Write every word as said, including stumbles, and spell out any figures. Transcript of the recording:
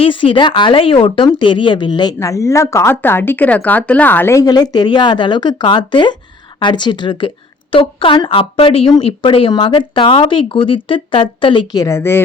வீசிட அலையோட்டம் தெரியவில்லை. நல்லா காற்று அடிக்கிற காற்றுல அலைகளே தெரியாத அளவுக்கு காற்று அடிச்சிட்டு இருக்கு. தொக்கான் அப்படியும் இப்படியுமாக தாவி குதித்து தத்தளிக்கிறது.